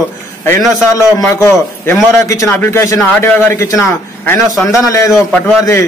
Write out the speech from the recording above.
ఎన్నోసార్లు మాకు ఎంఆర్ఓకి ఇచ్చిన అప్లికేషన్, ఆర్డీఓ గారికి ఇచ్చిన అయినా స్పందన లేదు. పట్వార్ది.